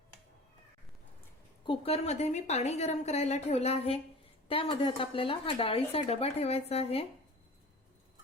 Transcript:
कुकरमध्ये मी पाणी गरम करायला ठेवलं आहे. त्यामध्ये आता आपल्याला हा डाळीचा डबा ठेवायचा आहे.